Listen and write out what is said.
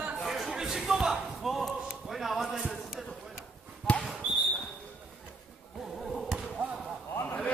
Çık topa. Oyna avantajlı sizde top oyna.